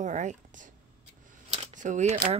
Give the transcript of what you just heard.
All right. So we are